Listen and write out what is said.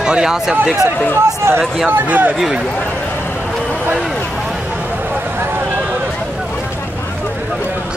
और यहाँ से आप देख सकते हैं किस तरह की यहाँ भीड़ लगी हुई है।